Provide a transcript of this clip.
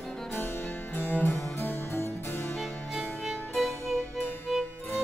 (no speech)